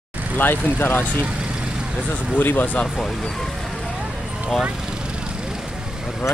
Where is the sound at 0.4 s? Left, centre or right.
Left.